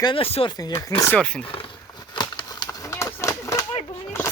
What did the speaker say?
На серфінг, як не серфінг. Ні, все, давай, бо мені вже.